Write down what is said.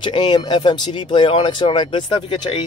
Your AM, FM, CD player, on and all that good stuff. You got your